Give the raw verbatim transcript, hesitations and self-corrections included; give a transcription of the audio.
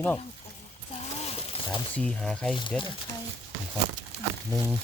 น้อง สามสี่หาใครเดี๋ยว นี่ครับหนึ่ง